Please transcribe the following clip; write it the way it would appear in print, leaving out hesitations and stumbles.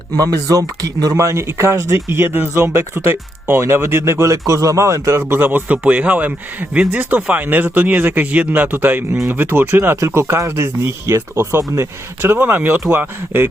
Mamy ząbki normalnie i każdy jeden ząbek tutaj. Oj, nawet jednego lekko złamałem teraz, bo za mocno pojechałem, więc jest to fajne, że to nie jest jakaś jedna tutaj wytłoczyna, tylko każdy z nich jest osobny. Czerwona miotła.